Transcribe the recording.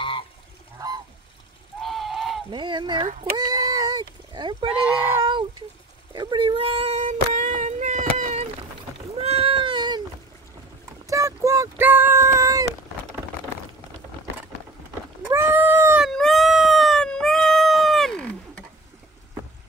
Man, they're quick. Everybody out. Everybody run, run, run, run. Duck walk time. Run, run, run.